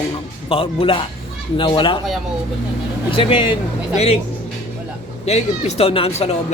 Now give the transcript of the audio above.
Bula na wala. Kaya mauubos yan. Ibig sabihin, Jeric, Wala. Jeric, yung piston na sa loob.